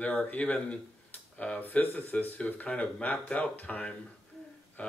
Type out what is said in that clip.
There are even physicists who have kind of mapped out time.